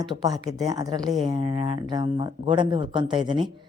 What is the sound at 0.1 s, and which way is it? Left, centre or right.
Speech, centre.